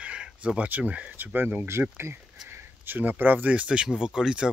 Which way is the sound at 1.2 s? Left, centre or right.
Right.